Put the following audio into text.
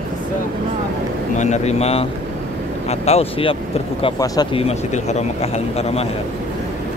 Menerima atau siap berbuka puasa di Masjidil Haram Mekah Al-Mukarramah ya.